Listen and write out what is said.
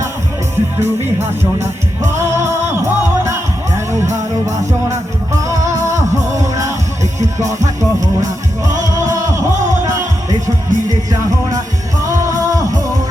একটু তুমি হাসো না, না কেন ভালোবাসো না, না একটু কথা কহো না, না পেছন ফিরে চাহো না।